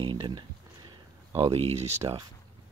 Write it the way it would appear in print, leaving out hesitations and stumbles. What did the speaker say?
And all the easy stuff.